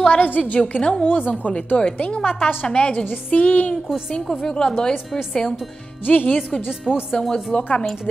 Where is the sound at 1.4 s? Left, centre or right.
Left.